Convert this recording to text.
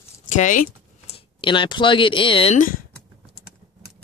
Okay, and I plug it in.